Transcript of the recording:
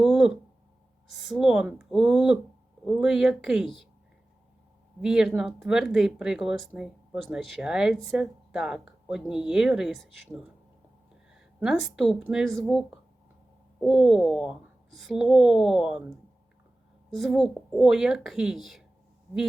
Л. Слон. Л. Л який? Вірно, твердий приголосний. Позначається так, однією рисочкою. Наступний звук О. Слон. Звук О який?